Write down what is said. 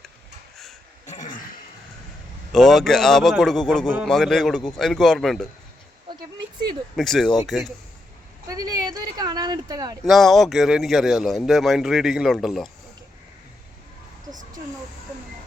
Okay, അപ്പോൾ കൊടുക്കൂ കൊടുക്കൂ, മകന്റെ കൊടുക്കൂ. എനിക്ക് ഓർമ്മയുണ്ട്. ഓക്കെ, അപ്പൊ മിക്സ് ചെയ്തു. മിക്സ് ചെയ്തു, ഓക്കെ. അപ്പൊ ഇതിൽ ഏതൊരു കാണാൻ എടുത്ത കാർഡ്? ആ, ഓക്കെ, എനിക്കറിയാലോ, എന്റെ മൈൻഡ് റീഡിങ്ങിലുണ്ടല്ലോ. ജസ്റ്റ് ഒന്ന് നോക്കുന്നു.